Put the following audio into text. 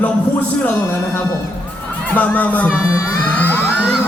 ลองพูดชื่อเราตรงนั้นนะครับผม มามามามา